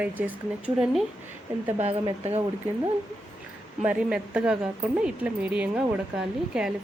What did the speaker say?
Fry చేసుకునే చూడండి ఎంత బాగా మెత్తగా ఉడికిందో. మరీ మెత్తగా కాకుండా ఇట్లా మీడియంగా ఉడకాలి.